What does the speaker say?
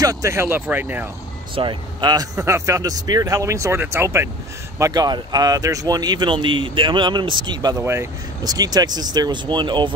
Shut the hell up right now. Sorry. I found a Spirit Halloween store that's open. My God. There's one even on the I'm in Mesquite, by the way. Mesquite, Texas. There was one over.